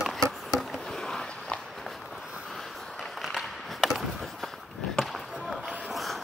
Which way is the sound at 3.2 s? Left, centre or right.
Centre.